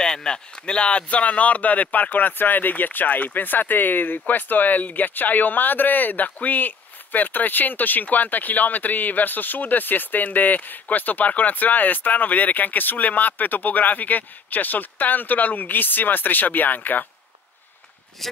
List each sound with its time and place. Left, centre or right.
0.0 s speech: centre; by 17.0 s left
18.2 s speech: centre